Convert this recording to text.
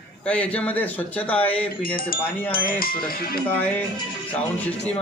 काय याच्यामध्ये स्वच्छता आहे, पिण्याचं पाणी आहे, सुरक्षितता आहे, साऊंड सिस्टीम.